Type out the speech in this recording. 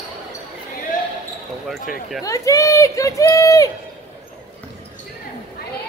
Don't let her take you. Good D, good D!